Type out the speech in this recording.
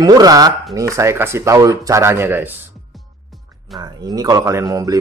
Murah, nih saya kasih tahu caranya guys. Nah, ini kalau kalian mau beli